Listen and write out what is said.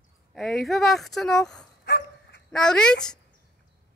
Even wachten nog. Nou, Riet.